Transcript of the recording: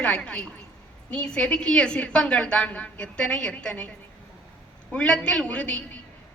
ஆக்கி நீ செதுக்கிய சிற்பங்கள் தான் எத்தனை எத்தனை. உள்ளத்தில் உறுதி.